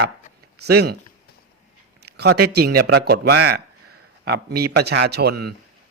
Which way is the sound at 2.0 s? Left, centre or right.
Right.